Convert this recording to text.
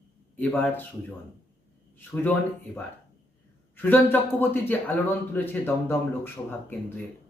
এবার সুজন, সুজন এবার। সুজন চক্রবর্তী যে আলোড়ন তুলেছে দমদম লোকসভা কেন্দ্রের